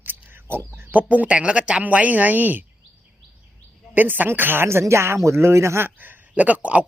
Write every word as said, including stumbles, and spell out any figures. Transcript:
ของพอปรุงแต่งแล้วก็จำไว้ไง เป็นสังขารสัญญาหมดเลยนะฮะ แล้วก็เอา